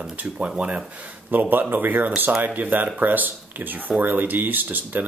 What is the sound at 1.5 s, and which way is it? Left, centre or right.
Speech, right.